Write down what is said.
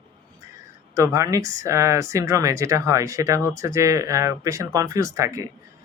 তো ভার্নিক্স সিনড্রোমে যেটা হয় সেটা হচ্ছে যে পেশেন্ট কনফিউজ থাকে।